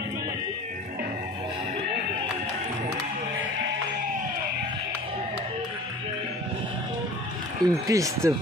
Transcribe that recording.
Une piste.